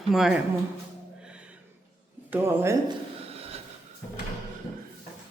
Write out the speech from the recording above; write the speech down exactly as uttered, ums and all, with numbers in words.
Маємо туалет.